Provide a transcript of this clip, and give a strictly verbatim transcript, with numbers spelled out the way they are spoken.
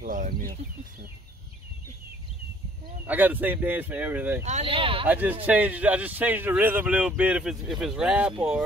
I got the same dance for everything. I know. I just changed. I just changed the rhythm a little bit if it's if it's rap or.